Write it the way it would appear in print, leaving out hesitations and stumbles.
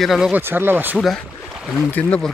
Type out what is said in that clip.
Quiera luego echar la basura. No entiendo por